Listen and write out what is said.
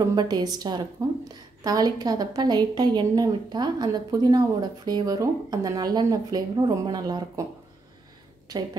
ரொம்ப டேஸ்ட்டாக இருக்கும். தாளிக்காதப்ப லைட்டாக எண்ணெய் விட்டால் அந்த புதினாவோட ஃப்ளேவரும் அந்த நல்லெண்ணெய் ஃப்ளேவரும் ரொம்ப நல்லாயிருக்கும். ட்ரை.